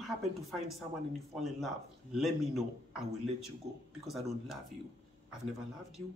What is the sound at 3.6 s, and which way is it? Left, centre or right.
Speech, right.